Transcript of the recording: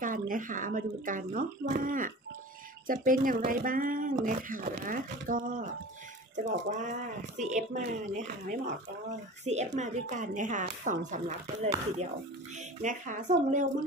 กันนะคะ มาดูกันเนาะว่า จะเป็นอย่างไรบ้างนะคะ ก็ จะบอกว่า CF มานะคะแม่หมอก็ CF มาด้วยกันนะคะสองสำรับกันเลยทีเดียว นะคะ ส่งเร็ว